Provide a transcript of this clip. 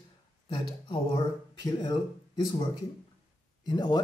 that our PLL is working. In our